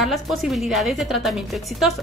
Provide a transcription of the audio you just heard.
Las posibilidades de tratamiento exitoso.